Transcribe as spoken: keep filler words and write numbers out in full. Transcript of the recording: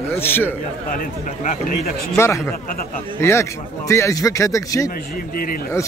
تبعت معاك العيد. مرحبا، ياك تيعجبك هذاك الشيء؟